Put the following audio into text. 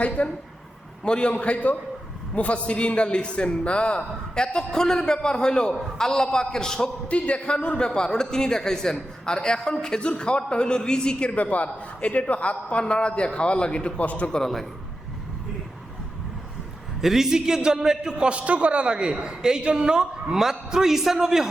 খাইতেন, মরিয়ম খাইতো। মুফাসসিরিনরা লিখছেন না, এতক্ষণের ব্যাপার হইলো আল্লাহ পাকের শক্তি দেখানোর ব্যাপার, ওটা তিনি দেখাইছেন। আর এখন খেজুর খাওয়ারটা হইলো রিজিকের ব্যাপার, এটা একটু হাত পা নাড়া দিয়ে খাওয়া লাগে, একটু কষ্ট করা লাগে, রিজিকের জন্য একটু কষ্ট করা লাগে। এই জন্য মাত্র ঈসা নবী।